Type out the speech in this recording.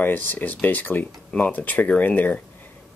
Is basically mount the trigger in there.